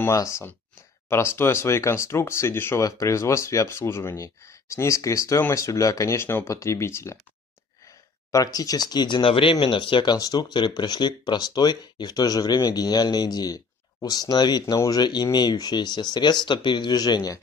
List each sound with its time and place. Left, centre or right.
0.0 s speech: left
8.3 s speech: left
10.1 s speech: left